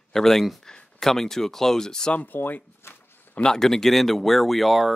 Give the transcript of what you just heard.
Everything coming to a close at some point. I'm not going to get into where we are.